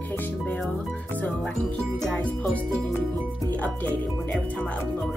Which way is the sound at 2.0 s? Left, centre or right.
Centre.